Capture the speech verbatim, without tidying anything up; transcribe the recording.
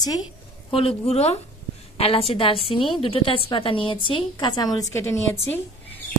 হলুদ গুঁড়ো, এলাচি, দারচিনি, দুটো তেজপাতা নিয়েছি, কাঁচামরিচ কেটে নিয়েছি।